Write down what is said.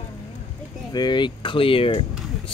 Very clear.